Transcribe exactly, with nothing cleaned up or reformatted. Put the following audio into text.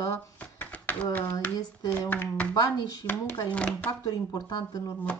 Este un, banii și munca e un factor important în următorul.